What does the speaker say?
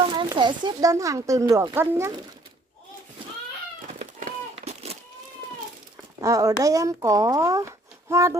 Em sẽ ship đơn hàng từ nửa cân nhé. Ở đây em có hoa.